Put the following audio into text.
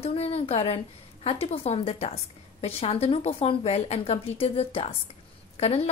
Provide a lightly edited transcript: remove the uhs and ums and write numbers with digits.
Shantanu and Karan had to perform the task, which Shantanu performed well and completed the task. Karan.